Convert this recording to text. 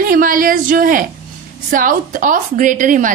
Himalayas जो है south of greater Himalaya.